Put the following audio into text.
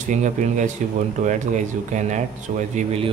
Fingerprint guys you want to add, so guys you can add. So guys we will